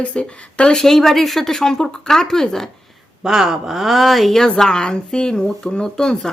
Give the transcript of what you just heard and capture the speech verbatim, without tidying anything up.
তাহলে সেই বাড়ির সাথে সম্পর্ক কাট হয়ে যায়। বাবা, ইয়া জানছি নতুন নতুন।